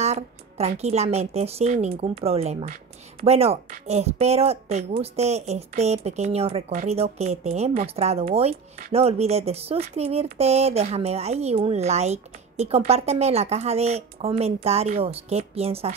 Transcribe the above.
Tranquilamente sin ningún problema. Bueno, espero te guste este pequeño recorrido que te he mostrado hoy. No olvides de suscribirte, déjame ahí un like y compárteme en la caja de comentarios qué piensas.